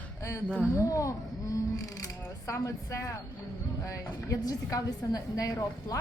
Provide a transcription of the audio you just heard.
Тому саме це я дуже цікавлюся.